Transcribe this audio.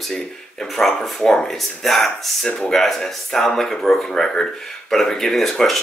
And proper form. It's that simple, guys. I sound like a broken record, but I've been getting this question.